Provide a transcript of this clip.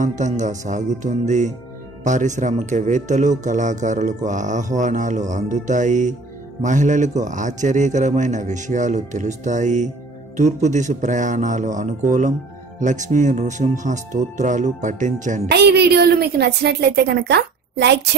ప్రశాంతంగా సాగుతుంది. పారిశ్రామికవేత్తలు, కళాకారులకు ఆహ్వానాలు అందుతాయి. మహిళలకు ఆశ్చర్యకరమైన విషయాలు తెలుస్తాయి. తూర్పు దిశ ప్రయాణాలు అనుకూలం. లక్ష్మీ నృసింహ స్తోత్రాలు పఠించండి. ఈ వీడియోలు మీకు నచ్చినట్లయితే కనుక లైక్.